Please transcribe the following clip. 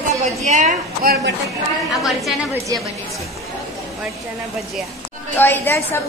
भजिया और बटाटा। આ મરચાના ભજીયા બને છે। મરચાના ભજીયા। तो इधर सब।